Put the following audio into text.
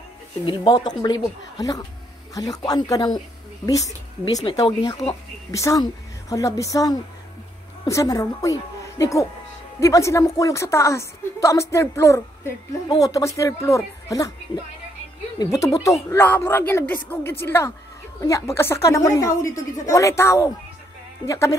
Gilbaw to akong balibo. Hala, hala kuan ka ng bis, bis may tawag niya ko. Bisang. Hala bisang. Unsa man ron? Uy, di ko di ba sila mukuyog sa taas? To mas third floor. Third floor. Oo, to mas third floor. Hala, may buto-buto. La, murag yan nagdisco gyud sila. Unya, pagkasaka naman Wala tao dito gid sa taas. Wala tao. Unya kami.